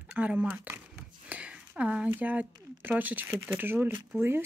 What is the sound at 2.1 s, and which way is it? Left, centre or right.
Speech, right.